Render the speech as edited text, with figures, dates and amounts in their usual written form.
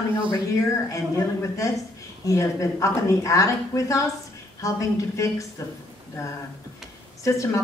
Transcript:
Coming over here and dealing with this. He has been up in the attic with us, helping to fix the system.